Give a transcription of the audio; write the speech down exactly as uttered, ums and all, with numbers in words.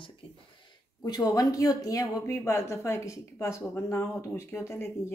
सकें। कुछ ओवन की होती हैं, वो भी बाज़ दफ़ा किसी के पास ओवन ना हो तो मुश्किल होता है, लेकिन।